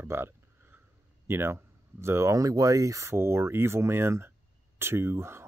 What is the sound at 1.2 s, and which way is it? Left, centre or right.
Speech, right.